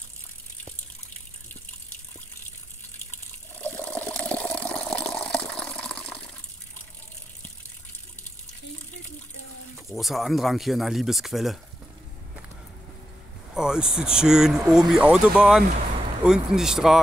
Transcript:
Großer Andrang hier in der Liebesquelle. Oh, ist das schön. Oben die Autobahn, unten die Straße.